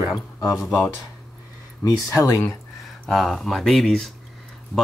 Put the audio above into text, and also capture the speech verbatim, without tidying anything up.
Of about me selling uh, my babies.